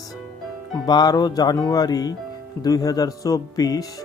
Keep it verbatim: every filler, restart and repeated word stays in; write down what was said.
বারো জানুয়ারি দুই হাজার চব্বিশ।